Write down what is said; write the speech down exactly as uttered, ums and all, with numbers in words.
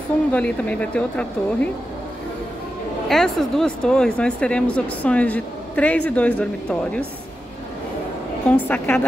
Fundo ali também vai ter outra torre. Essas duas torres nós teremos opções de três e dois dormitórios, com sacada.